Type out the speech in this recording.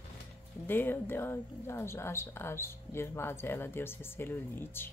Deu as desmazelas, deu celulite.